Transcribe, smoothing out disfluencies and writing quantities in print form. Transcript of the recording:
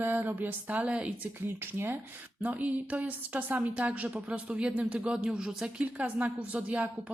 Robię stale i cyklicznie. No i to jest czasami tak, że po prostu w jednym tygodniu wrzucę kilka znaków zodiaku.